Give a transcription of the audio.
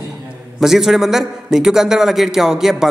मजीद sodium अंदर नहीं, क्योंकि अंदर वाला गेट क्या हो गया? बंद।